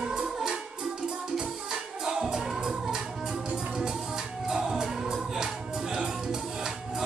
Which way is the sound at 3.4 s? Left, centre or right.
Right.